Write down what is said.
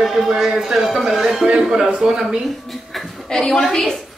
Que fue este, esto me duele todo el corazón a mí. Eddie, you want a piece?